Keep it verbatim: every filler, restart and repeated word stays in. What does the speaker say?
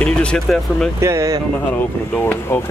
Can you just hit that for me? Yeah, yeah, yeah. I don't know how to open a door. Okay.